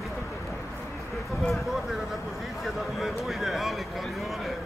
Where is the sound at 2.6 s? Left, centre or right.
Centre.